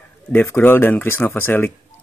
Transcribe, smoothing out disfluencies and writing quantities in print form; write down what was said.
Dave Grohl dan Chris Novoselic.